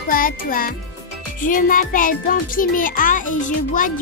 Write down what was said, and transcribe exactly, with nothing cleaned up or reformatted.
Quoi, toi? Je m'appelle Pampinéa et je bois du